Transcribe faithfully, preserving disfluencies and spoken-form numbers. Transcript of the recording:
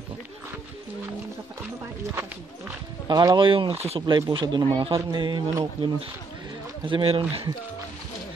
Hmm, baka, baka iya pa dito. Akala ko yung nagsusupply po siya doon ng mga karne, manok, gano'n. Kasi meron.